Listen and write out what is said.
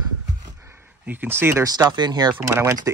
You can see there's stuff in here from when I went to the